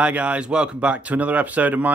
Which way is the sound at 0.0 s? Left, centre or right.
Centre.